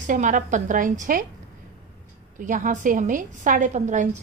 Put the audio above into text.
से हमारा 15 इंच है, तो यहाँ से हमें 15.5 इंच।